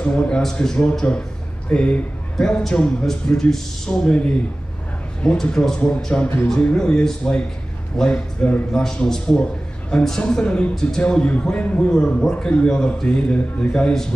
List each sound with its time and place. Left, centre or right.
0.0 s a man's voice: centre
8.7 s a man's voice: centre